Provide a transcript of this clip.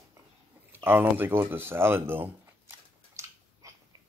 I don't know if they go with the salad though.